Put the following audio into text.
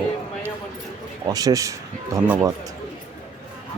অশেষ ধন্যবাদ।